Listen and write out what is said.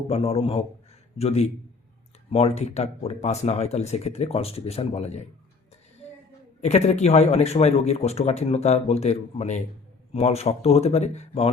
বা নরম হোক, যদি মল ঠিকঠাক করে পাস না হয় তাহলে সেক্ষেত্রে কনস্টিপেশন বলা যায়। এক্ষেত্রে কি হয়, অনেক সময় রোগীর কোষ্ঠকাঠিন্যতা বলতে মানে মল শক্ত হতে পারে বা।